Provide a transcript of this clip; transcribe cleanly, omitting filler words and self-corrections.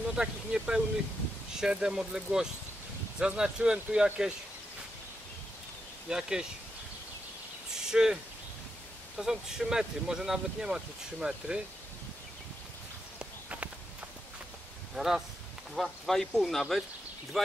No takich niepełnych 7 odległości. Zaznaczyłem tu jakieś 3, to są 3 metry, może nawet nie ma tu 3 metry. Raz, dwa, 2,5 nawet.